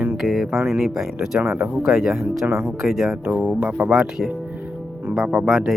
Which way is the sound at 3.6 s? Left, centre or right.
Right.